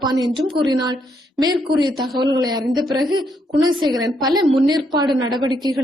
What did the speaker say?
என்றும் கூறினாள். மேற்கூறிய தகவல்களை அறிந்த பிறகு குணசேகரன் பல முன்னேற்பாடு நடவடிக்கைகள்.